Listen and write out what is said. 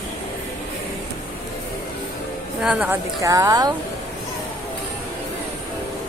Nanonood ikaw?